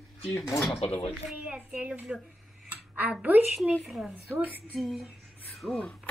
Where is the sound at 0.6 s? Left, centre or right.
Centre.